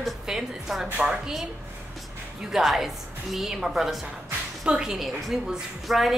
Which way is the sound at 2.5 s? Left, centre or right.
Centre.